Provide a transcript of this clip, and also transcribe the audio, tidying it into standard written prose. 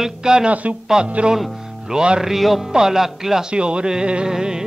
El cana su patrón lo arrió pa' la clase obrera.